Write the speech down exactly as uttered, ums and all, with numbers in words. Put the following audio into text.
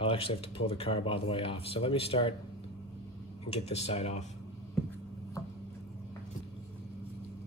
I'll actually have to pull the carb all the way off. So let me start and get this side off.